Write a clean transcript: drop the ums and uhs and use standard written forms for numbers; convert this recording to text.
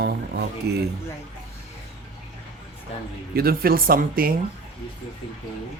Okay. Stand, baby. You don't feel something? You still feel pain?